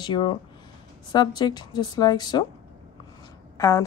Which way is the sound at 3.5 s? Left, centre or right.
Centre.